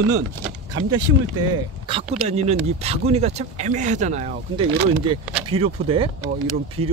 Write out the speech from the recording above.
감자 심을 때 갖고 다니는 이 바구니가 참 애매하잖아요. 근데 이런 이제 비료포대, 이런 비료.